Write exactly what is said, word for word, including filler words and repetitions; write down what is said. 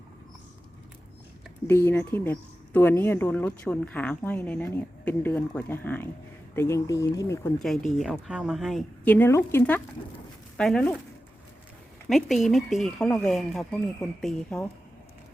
ดีนะที่แบบตัวนี้โดนรถชนขาห้อยเลยนะเนี่ย เป็นเดือนกว่าจะหาย แต่ยังดีที่มีคนใจดีเอาข้าวมาให้ กินนะลูกกินซะ ไปแล้วลูก ไม่ตีไม่ตีเขาระแวงค่ะเพราะมีคนตีเขา